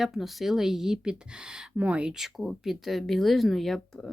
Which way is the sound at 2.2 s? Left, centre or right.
Centre.